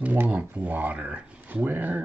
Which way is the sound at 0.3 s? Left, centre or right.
Right.